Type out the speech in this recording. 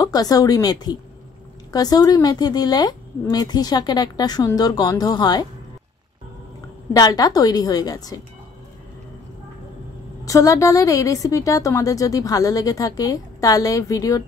কসৌরি মেথি। কসৌরি মেথি দিলে মেথি শাকের একটা সুন্দর গন্ধ হয়। ডালটা তৈরি হয়ে গেছে। ছোলার ডালের এই রেসিপিটা তোমাদের যদি ভালো লেগে থাকে তাহলে ভিডিও।